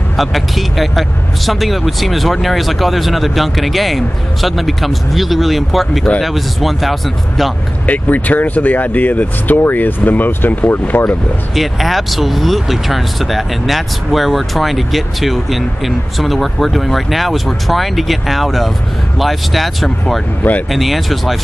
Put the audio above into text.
A key, something that would seem as ordinary as like, oh, there's another dunk in a game, suddenly becomes really, really important because that was his 1,000th dunk. It returns to the idea that story is the most important part of this. It absolutely turns to that, and that's where we're trying to get to in some of the work we're doing right now, is we're trying to get out of live stats are important, and the answer is live